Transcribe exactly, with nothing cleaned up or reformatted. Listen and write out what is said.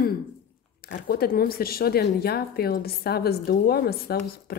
Ar ko tad mums ir šodien jāpilda savas domas, savus